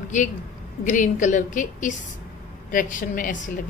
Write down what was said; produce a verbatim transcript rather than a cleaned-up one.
ये green colour के इस डायरेक्शन में ऐसे लगे।